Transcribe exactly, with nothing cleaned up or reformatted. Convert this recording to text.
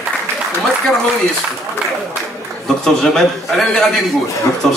وما تكرهونيش. دكتور جمال، أنا اللي غادي نقول. دكتور.